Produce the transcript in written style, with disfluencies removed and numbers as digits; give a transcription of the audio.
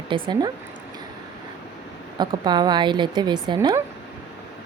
పెట్టేసాను. ఒక పావు ఆయిల్ అయితే వేసాను.